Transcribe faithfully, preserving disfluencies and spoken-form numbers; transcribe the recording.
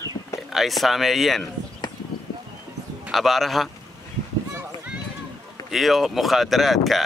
Ay saameeyeen abaaraha iyo mukhaadaraadka.